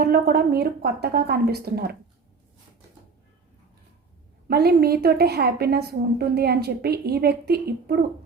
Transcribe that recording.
కూడా మీరు కొత్తగా కనిపిస్తున్నారు. మళ్ళీ మీతోటే హ్యాపీనెస్ ఉంటుంది అని చెప్పి ఈ వ్యక్తి ఇప్పుడు.